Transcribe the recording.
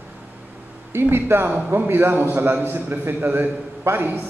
Invitamos, convidamos a la viceprefecta de París,